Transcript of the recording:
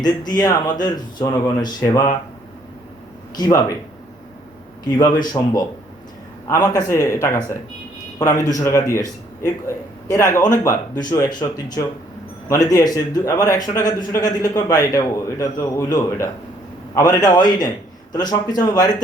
এদের দিয়ে আমাদের জনগণের সেবা কিভাবে কিভাবে সম্ভব? আমার কাছে টাকা চাই, পরে আমি 200 টাকা দিয়ে আসছি। এর আগে অনেকবার 200, 100, 300 মানে দিয়ে আসছি। আবার 100 টাকা 200 টাকা দিলে কয় ভাই এটা তো হইলো, এটা আবার এটা হয়ই নাই। তাহলে সব কিছু আমি বাইরে।